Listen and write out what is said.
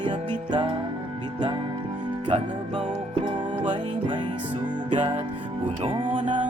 At bitak-bitak. Kalabaw ko ay may sugat, puno ng